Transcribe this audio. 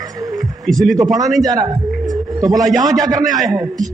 इसलिए तो पढ़ा नहीं जा रहा। तो बोला यहां क्या करने आए हो?